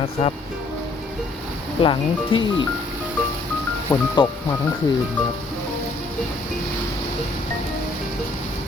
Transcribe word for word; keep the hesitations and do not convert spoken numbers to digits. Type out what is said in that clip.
นะครับ หลังที่ ฝนตกมาทั้งคืนครับ